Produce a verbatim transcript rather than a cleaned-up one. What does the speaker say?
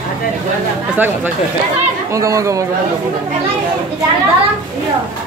Silakan, silakan. Monggo, monggo, monggo, monggo, monggo. Di dalam. Iya.